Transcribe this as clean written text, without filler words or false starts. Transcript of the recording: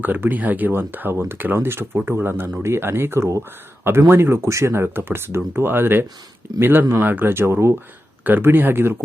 ಗರ್ಭಿಣಿ ಆಗಿರುವಂತಹ ಒಂದು ಕೆಲವೊಂದಿಷ್ಟು ಫೋಟೋಗಳನ್ನು ನೋಡಿ ಅನೇಕರು ಅಭಿಮಾನಿಗಳು ಖುಷಿಯನ್ನು ವ್ಯಕ್ತಪಡಿಸಿದುಂಟು. ಆದರೆ ಮಿಲನಾ ನಾಗರಾಜ್ ಅವರು ಗರ್ಭಿಣಿ ಆಗಿದ್ರು.